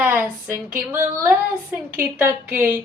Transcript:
Малесенький, милесенький такий.